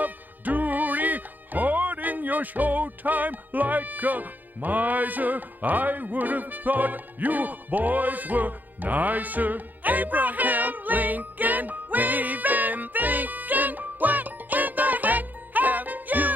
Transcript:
Duty, hoarding your showtime like a miser. I would have thought you boys were nicer. Abraham Lincoln, we've been thinking, what in the heck have you